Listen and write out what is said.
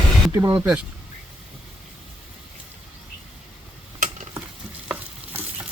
ಶುಂಠಿ ಬೆಳ್ಳುಳ್ಳಿ ಪೇಸ್ಟ್.